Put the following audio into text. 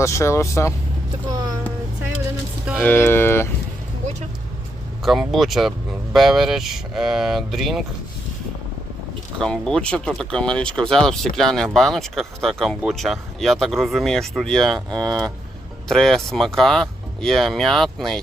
Лишилося. Типу, це 11 доларів. Комбуча. Камбуча beverage drink. Камбуча, тут така Марічка взяла в стекляних баночках та камбуча. Я так розумію, що тут є три смака. Є м'ятний,